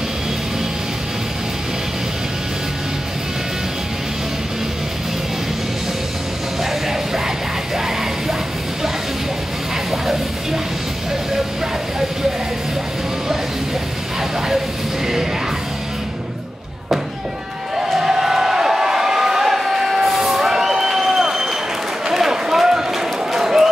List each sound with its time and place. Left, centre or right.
7.7 s music: centre
9.8 s music: centre
17.9 s crowd: centre
22.1 s run: centre